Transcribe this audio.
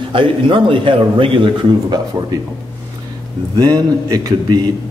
I normally had a regular crew of about 4 people. Then it could be